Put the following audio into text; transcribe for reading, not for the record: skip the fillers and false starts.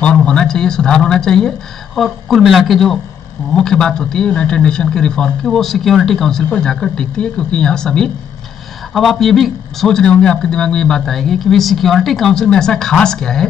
Reform होना चाहिए, सुधार होना चाहिए। और कुल मिला के जो मुख्य बात होती है यूनाइटेड नेशन के रिफॉर्म की, वो सिक्योरिटी काउंसिल पर जाकर टिकती है, क्योंकि यहाँ सभी, अब आप ये भी सोच रहे होंगे, आपके दिमाग में ये बात आएगी कि भाई सिक्योरिटी काउंसिल में ऐसा खास क्या है।